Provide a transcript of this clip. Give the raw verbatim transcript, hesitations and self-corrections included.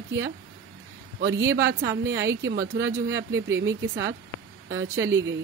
किया और ये बात सामने आई कि मथुरा जो है अपने प्रेमी के साथ चली गई।